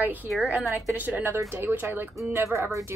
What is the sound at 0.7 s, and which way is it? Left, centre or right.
A woman's voice, right.